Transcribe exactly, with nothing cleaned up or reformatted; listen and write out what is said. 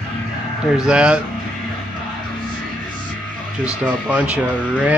There's that. Just a bunch of random.